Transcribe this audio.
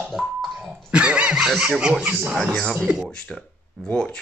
The up. If you're watching and you haven't watched it, watch.